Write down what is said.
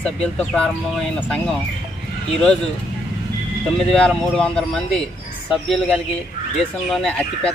సభ్యులతో ప్రారంభమైన సంఘం ఈరోజు 9300 మంది సభ్యులు కలిగి దేశంలోనే అతిపెద్ద.